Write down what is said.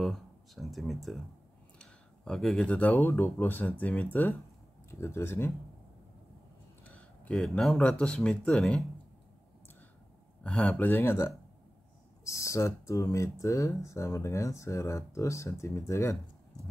Cm. Okey, kita tahu 20 cm. Kita tulis sini. Okey, 600 meter ni. Ha, pelajar ingat tak? 1 meter sama dengan 100 cm kan?